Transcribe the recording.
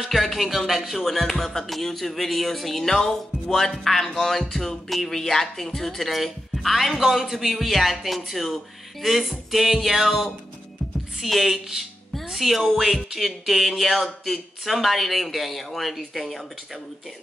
Girl King come back to another motherfucking YouTube video. So you know what I'm going to be reacting to today? I'm going to be reacting to this Danielle C-H C-O-H Danielle, did somebody named Danielle, one of these Danielle bitches that we did.